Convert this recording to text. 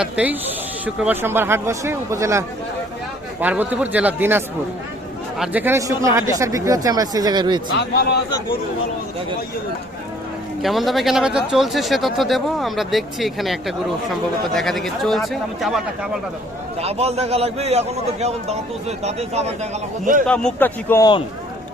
23 শুক্রবার সোমবার হাট বসে, উপজেলা পার্বতীপুর, জেলা দিনাজপুর। আর যেখানে শুকনো হাড্ডি সার বিক্রি হচ্ছে আমরা সেই জায়গায় রয়েছি। কেমন দামে কেনা বেচা চলছে সে তথ্য দেব। আমরা দেখছি এখানে একটা গরু সম্ভবত দেখা দেখি চলছে। চাবাল দেখা লাগবে, এখনো তো কেবল দাঁত হচ্ছে, দাঁতে চাবাল দেখা লাগবে। মুখটা চিকন।